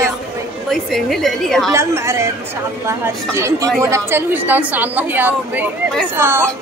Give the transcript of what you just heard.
الله يسهل عليها. بلا المعرض ان شاء الله هادشي عندي مولا حتى الوجده ان شاء الله يا ربي.